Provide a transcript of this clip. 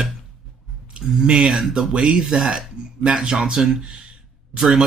Man, the way that Matt Johnson very much